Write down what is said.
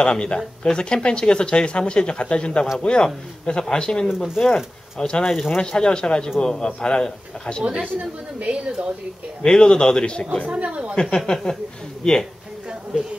합니다. 그래서 캠페인 측에서 저희 사무실에 좀 갖다 준다고 하고요. 그래서 관심 있는 분들은 전화 이제 종란 찾아오셔가지고 받아 가시면 되겠습니다. 원하시는 분은 메일로 넣어드릴게요. 메일로도 넣어드릴 수 있고요. 서명을 원하시는 분. 예.